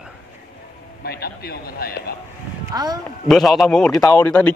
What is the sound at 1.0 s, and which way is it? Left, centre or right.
Speech, left.